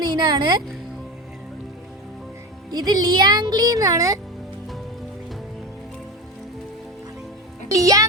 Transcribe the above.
മീനാണ്. ഇത് ലിയാംഗ്ലി എന്നാണ്. ലിയാങ്.